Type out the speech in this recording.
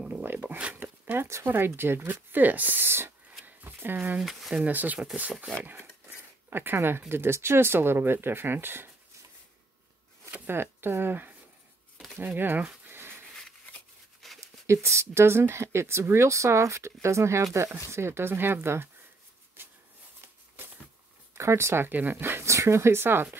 What a label. But that's what I did with this. And then this is what this looked like. I kind of did this just a little bit different. But there you go. It's real soft. It doesn't have the, see, it doesn't have the cardstock in it. It's really soft.